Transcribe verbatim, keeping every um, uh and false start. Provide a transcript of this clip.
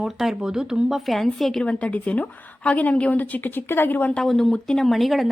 ನೋಡ್ತಾ ಇರ್ಬೋದು, ತುಂಬ ಫ್ಯಾನ್ಸಿ ಆಗಿರುವಂಥ ಡಿಸೈನು. ಹಾಗೆ ನಮಗೆ ಒಂದು ಚಿಕ್ಕ ಚಿಕ್ಕದಾಗಿರುವಂಥ ಒಂದು ಮುತ್ತಿನ ಮಣಿಗಳನ್ನು.